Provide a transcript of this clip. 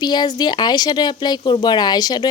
পেঁয়াজ দিয়ে eye shadow apply করবো। আর আই শ্যাডো।